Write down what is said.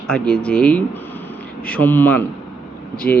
আগে যেই সম্মান, যে